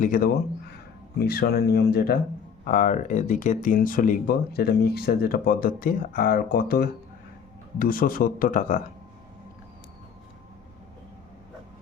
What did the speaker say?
লিখে দেবো মিশ্রণের নিয়ম যেটা, আর এদিকে 300 লিখবো যেটা মিক্সচার যেটা পদ্ধতি, আর কত 270 টাকা।